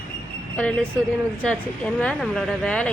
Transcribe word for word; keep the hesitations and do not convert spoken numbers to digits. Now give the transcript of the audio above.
காலையில் சூரியன் உதிச்சாச்சு. என்ன நம்மளோட வேலை.